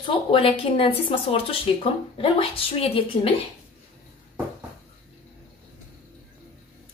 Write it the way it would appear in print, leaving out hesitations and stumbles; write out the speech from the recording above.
ولكن نسيت ما صورتوش لكم، غير واحد شوية ديال الملح.